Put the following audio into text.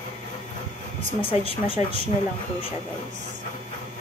Tapos massage-massage nyo lang po siya, guys.